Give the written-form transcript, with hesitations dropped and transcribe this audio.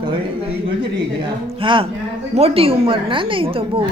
હવે એ ગુજરી ગયા. હા, મોટી ઉંમરના નહીં તો બહુ.